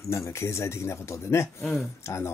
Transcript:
なんか経済的なことでね。うん。